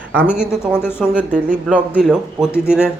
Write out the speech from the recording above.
আমি কিন্তু তোমাদের সঙ্গে ডেলি ব্লগ দিলেও প্রতিদিনের।